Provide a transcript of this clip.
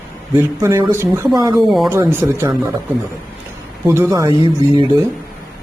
വിൽപ്പനയുടെ സിംഹഭാഗവും ഓർഡർ അനുസരിച്ചാണ് നടക്കുന്നത്. പുതുതായി വീട്.